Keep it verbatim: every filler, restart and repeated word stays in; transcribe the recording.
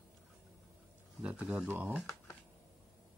ده اتجاه الضوء اهو.